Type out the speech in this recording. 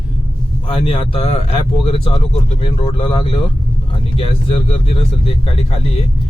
आणि आता ॲप वगैरे चालू करतो मेन रोडला लागल्यावर. आणि गॅस जर गर्दी नसेल तर एक गाडी खाली आहे.